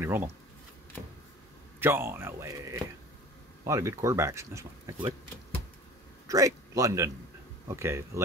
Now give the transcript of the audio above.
Romo. John Elway. A lot of good quarterbacks in this one. Take a look. Drake London. Okay,